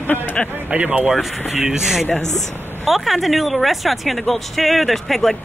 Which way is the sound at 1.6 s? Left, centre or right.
Centre.